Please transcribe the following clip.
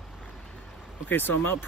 Okay, so I'm out.